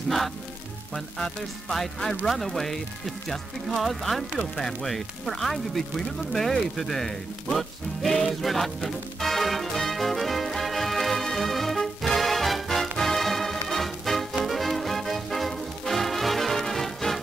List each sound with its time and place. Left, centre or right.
0.9 s speech: centre
4.6 s music: centre